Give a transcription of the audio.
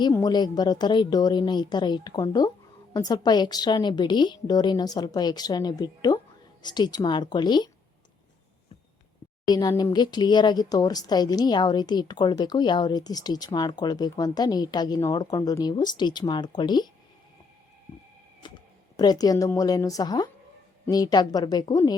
ಮೂಲೆಗೆ ಬರೋ ಥರ ಈ ಡೋರಿನ ಈ ಥರ ಇಟ್ಕೊಂಡು ಒಂದು ಸ್ವಲ್ಪ ಎಕ್ಸ್ಟ್ರಾನೇ ಬಿಡಿ, ಡೋರಿನ ಸ್ವಲ್ಪ ಎಕ್ಸ್ಟ್ರಾನೇ ಬಿಟ್ಟು ಸ್ಟಿಚ್ ಮಾಡ್ಕೊಳ್ಳಿ. ನಾನು ನಿಮಗೆ ಕ್ಲಿಯರಾಗಿ ತೋರಿಸ್ತಾ ಇದ್ದೀನಿ ಯಾವ ರೀತಿ ಇಟ್ಕೊಳ್ಬೇಕು, ಯಾವ ರೀತಿ ಸ್ಟಿಚ್ ಮಾಡ್ಕೊಳ್ಬೇಕು ಅಂತ. ನೀಟಾಗಿ ನೋಡಿಕೊಂಡು ನೀವು ಸ್ಟಿಚ್ ಮಾಡ್ಕೊಳ್ಳಿ. ಪ್ರತಿಯೊಂದು ಮೂಲೆಯೂ ಸಹ ನೀಟಾಗಿ ಬರಬೇಕು.